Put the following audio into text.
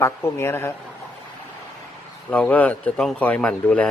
ปลั๊กพวกนี้นะฮะ เราก็จะต้องคอยหมั่นดูแล